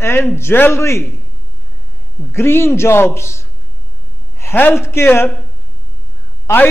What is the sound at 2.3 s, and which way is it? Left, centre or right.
A man's voice, left.